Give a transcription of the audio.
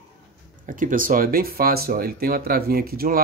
Aqui, pessoal, é bem fácil, ó. Ele tem uma travinha aqui de um lado.